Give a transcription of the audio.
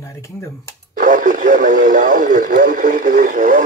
United Kingdom. Copy Germany now with 13 Division 1.